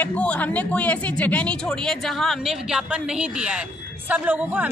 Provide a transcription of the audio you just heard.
हमने कोई ऐसी जगह नहीं छोड़ी है जहां हमने विज्ञापन नहीं दिया है। सब लोगों को।